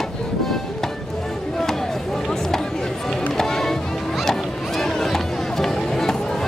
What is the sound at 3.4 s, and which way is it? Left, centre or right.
Music, centre.